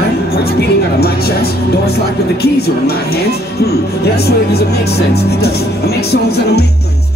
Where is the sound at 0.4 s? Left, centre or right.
Left.